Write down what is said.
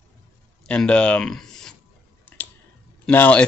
And now,